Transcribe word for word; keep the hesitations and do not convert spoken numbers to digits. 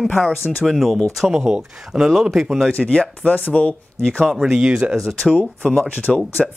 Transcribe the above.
Comparison to a normal tomahawk. And a lot of people noted, yep, first of all, you can't really use it as a tool for much at all, except